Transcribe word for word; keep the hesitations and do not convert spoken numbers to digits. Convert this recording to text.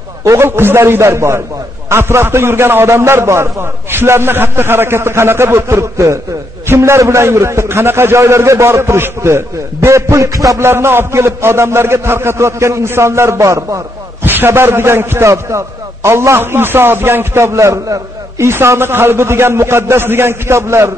O'g'il qizlaringlar bor. Atrofda yurgan odamlar bor. Shularning xatti harakati qanaqa bo'lib turibdi? Kimlar bilan yuribdi? Qanaqa joylarga borib turishibdi? Bepul kitoblarni olib kelib odamlarga tarqatayotgan insonlar bor. Xushxabar degan kitob, Alloh Iso degan kitoblar, Isoni qalbi degan muqaddas degan kitoblar.